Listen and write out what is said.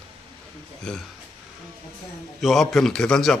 예. 요 앞에는 대단지 앞.